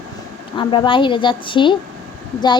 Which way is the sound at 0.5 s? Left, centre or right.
Centre.